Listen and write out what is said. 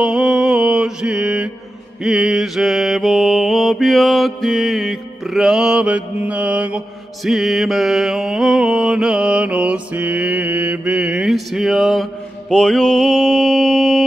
Божий, Иже во объятиих праведнаго Симеона носивыйся, поющия